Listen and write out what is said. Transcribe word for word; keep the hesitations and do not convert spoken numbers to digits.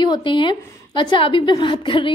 होते हैं। अच्छा, अभी मैं बात कर रही।